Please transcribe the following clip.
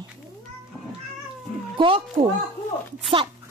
Coco! Sai!